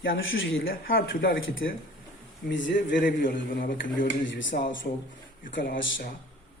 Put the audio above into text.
Yani şu şekilde her türlü hareketimizi verebiliyoruz buna. Bakın, gördüğünüz gibi sağ sol, yukarı aşağı.